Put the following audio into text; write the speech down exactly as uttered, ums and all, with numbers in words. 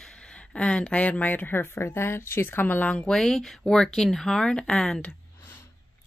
And I admire her for that. She's come a long way, working hard, and.